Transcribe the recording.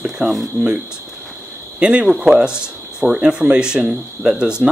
Become moot. Any request for information that does